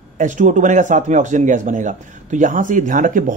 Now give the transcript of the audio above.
H2O2 बनेगा, साथ में ऑक्सीजन गैस बनेगा। तो यहां से ये ध्यान रखिए, बहुत।